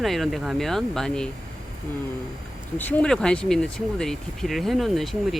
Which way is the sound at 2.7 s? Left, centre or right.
Centre.